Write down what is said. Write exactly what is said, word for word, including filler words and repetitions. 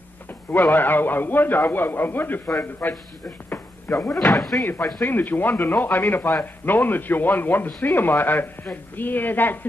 Well, I, I, I would. I, I would if I, if I, I would if I seen, if I seen that you wanted to know. I mean, if I known that you wanted, wanted to see him, I, I... But, dear, that's